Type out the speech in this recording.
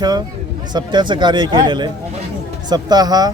सप्त्याचं कार्य केलेलं आहे. सप्ताह हा.